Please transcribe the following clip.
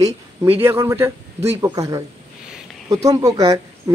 Media converter দুই প্রকার হয়। প্রথম প্রকার।